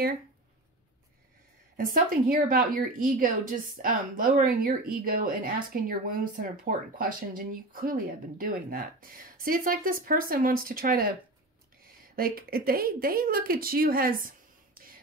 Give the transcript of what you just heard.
And something here about your ego, just lowering your ego and asking your wounds some important questions. And you clearly have been doing that. See, it's like this person wants to try to, like, they look at you as,